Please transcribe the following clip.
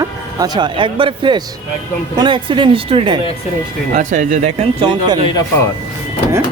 আচ্ছা, একবারে ফ্রেশ, একদম। কোনো অ্যাক্সিডেন্ট হিস্ট্রি নেই। কোনো অ্যাক্সিডেন্ট হিস্ট্রি নেই। আচ্ছা, এই যে দেখেন চমৎকার। এটা পাওয়ার। হ্যাঁ।